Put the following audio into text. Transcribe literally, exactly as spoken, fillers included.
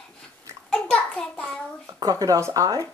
A crocodile. A crocodile's eye?